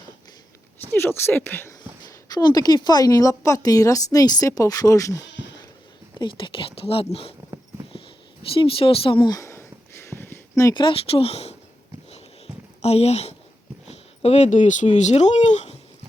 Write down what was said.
Сніжок сипе. Що він такий файний, лопатий, расний сипав, що ж. Та й таке, то ладно. Всім всього самого найкращого. А я видаю свою зіроню.